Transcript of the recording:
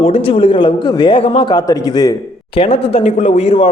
ஒடிஞ்சு விழுகிற அளவுக்கு வேகமா காத்தடிக்குது. கிணத்து தண்ணிக்குள்ள உயிர் வாழ.